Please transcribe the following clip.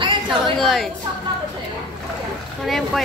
Chào mọi người. Hôm nay em quay.